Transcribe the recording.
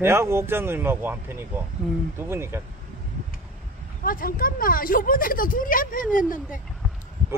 내하고 옥자 누님하고 한 편이고 두 분이니까. 아 잠깐만, 요번에도 둘이 한 편 했는데.